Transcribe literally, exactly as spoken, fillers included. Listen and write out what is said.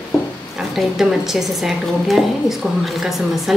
आटा एकदम अच्छे से सेट हो गया है। इसको हम हल्का सा मसल।